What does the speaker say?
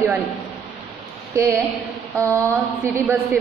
દેવાની કે city bus.